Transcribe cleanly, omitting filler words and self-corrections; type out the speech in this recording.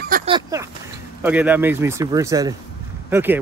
Okay, that makes me super excited. Okay,